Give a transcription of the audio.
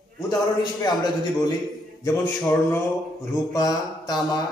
উদাহরণ হিসেবে আমরা যদি বলি, যেমন স্বর্ণ, রূপা, তামা।